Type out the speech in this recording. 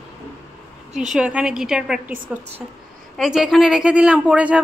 রিশু এখানে guitar practice করছে। এই যে এখানে রেখে দিলাম, পড়ে যাবে।